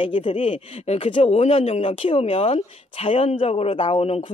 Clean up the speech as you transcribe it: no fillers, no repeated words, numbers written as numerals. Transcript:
애기들이 그저 5년 6년 키우면 자연적으로 나오는.